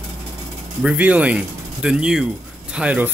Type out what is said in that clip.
Revealing the new title.